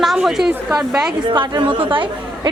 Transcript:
নাম হচ্ছে skirt bag, স্কার্টের মতো তাই।